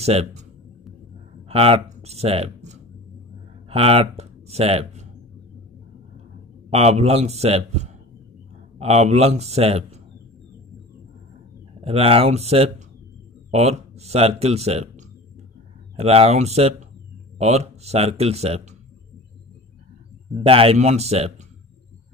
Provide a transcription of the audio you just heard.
Shape, heart shape, heart shape, oblong shape, oblong shape, round shape or circle shape, round shape or circle shape, diamond shape.